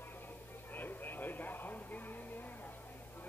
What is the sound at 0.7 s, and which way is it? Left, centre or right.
Radio, left.